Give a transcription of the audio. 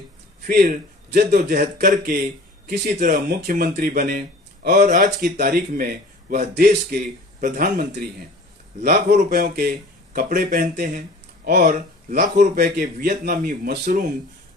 फिर जद्दोजहद करके किसी तरह मुख्यमंत्री बने और आज की तारीख में वह देश के प्रधानमंत्री हैं। लाखों रुपयों के कपड़े पहनते हैं और लाखों रुपए के वियतनामी मशरूम।